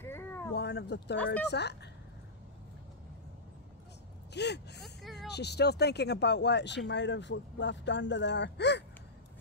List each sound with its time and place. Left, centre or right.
0.0 s a sound: centre
0.6 s speech: left
1.1 s speech: centre
1.5 s speech: left
4.3 s speech: left
4.8 s speech: centre
5.3 s speech: left